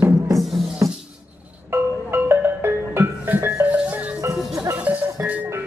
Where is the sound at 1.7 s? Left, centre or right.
Right.